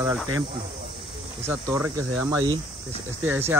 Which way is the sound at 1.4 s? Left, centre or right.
Centre.